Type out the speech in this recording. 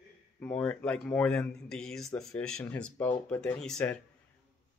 More than these, the fish in his boat. But then he said,